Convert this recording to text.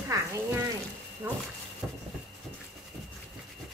ค่ะง่ายๆเนาะ